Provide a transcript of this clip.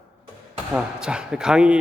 자, 강의.